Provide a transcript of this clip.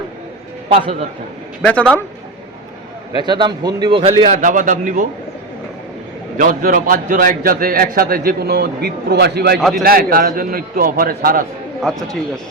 5,000 টাকা। বেচা দাম? বেচা দাম ফোন দিব খালি আর দাবা দাম নিব। 10 জোড়া 5 জোড়া একসাথে যে কোনো প্রবাসী ভাই যদি নেয় তার জন্য একটু অফারে ছাড় আছে। আচ্ছা ঠিক আছে।